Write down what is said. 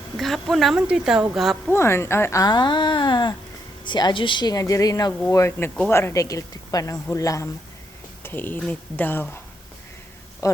Gahapon naman to'y tao gahapon. Si Ajushi nga diri nag-work, nagkuha ra dag electric pan ng hulam. Kay init daw.